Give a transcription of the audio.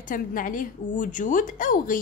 اعتمدنا عليه وجود أو غياب.